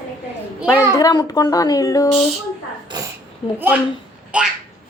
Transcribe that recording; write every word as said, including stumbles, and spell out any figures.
మరి ఎందుకురా ముట్టుకుంటావు నీళ్ళు? ముక్కం.